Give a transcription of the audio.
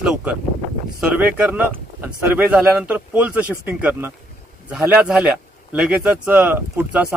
लवकर सर्वे करणं आणि सर्वे झाल्यानंतर पोलचं शिफ्टिंग करणं, झाल्या झाल्या लगेचच पुढचा.